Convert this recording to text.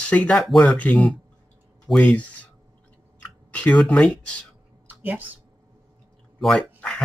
See that working with cured meats. Yes. Like.